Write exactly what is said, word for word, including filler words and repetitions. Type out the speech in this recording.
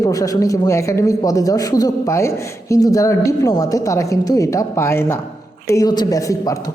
প্রশাসনিক এবং একাডেমিক পদে যাওয়ার সুযোগ পায়, কিন্তু যারা ডিপ্লোমাতে তারা কিন্তু এটা পায় না। এই হচ্ছে বেসিক পার্থক্য।